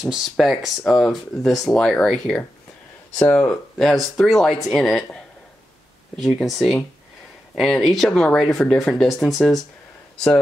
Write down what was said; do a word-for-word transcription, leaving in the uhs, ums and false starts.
Some specs of this light right here. So it has three lights in it, as you can see, and each of them are rated for different distances. So